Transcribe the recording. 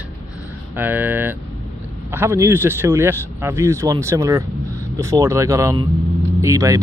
I haven't used this tool yet. I've used one similar before that I got on eBay.